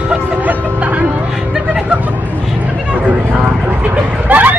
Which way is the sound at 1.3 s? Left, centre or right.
Centre.